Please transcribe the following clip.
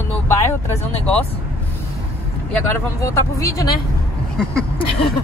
No bairro trazer um negócio. E agora vamos voltar pro vídeo, né?